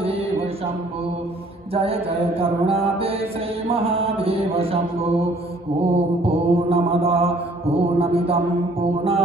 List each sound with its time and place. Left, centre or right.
1.7 s music: right